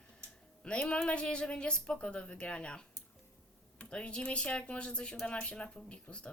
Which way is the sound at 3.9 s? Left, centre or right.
Centre.